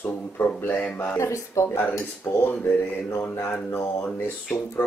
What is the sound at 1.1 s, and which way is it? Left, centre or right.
Speech, left.